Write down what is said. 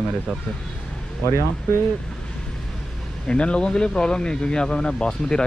मेरे हिसाब से। और यहाँ पे इंडियन लोगों के लिए प्रॉब्लम नहीं है, क्योंकि यहाँ पे मैंने बासमती राइस।